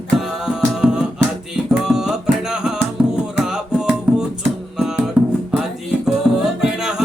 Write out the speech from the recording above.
అదిగో బ్రెన్హాము రాబోవుచున్నాడు, అదిగో.